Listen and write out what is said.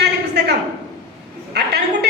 అది పుస్తకం. అట్ట అనుకుంటే.